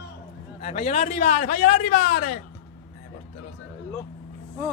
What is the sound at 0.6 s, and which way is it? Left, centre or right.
Speech, left.